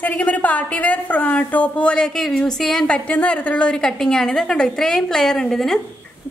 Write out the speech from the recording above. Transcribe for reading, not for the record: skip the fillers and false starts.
ശരിക്കും ഒരു party wear top പോലെയൊക്കെ യൂസ് ചെയ്യാൻ പറ്റുന്ന തരത്തിലുള്ള ഒരു കട്ടിംഗ് ആണിത്. കണ്ടോ, ഇത്രയും ഫ്ലെയർ ഉണ്ട് ഇതിന്.